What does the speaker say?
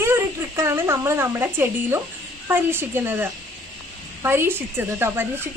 ഈ ഒരു ട്രിക്കാണ് നമ്മൾ നമ്മുടെ ചെടിയിലും പരീക്ഷിച്ചത് കേട്ടോ.